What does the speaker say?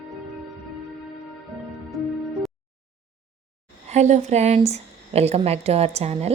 Hello friends, welcome back to our channel.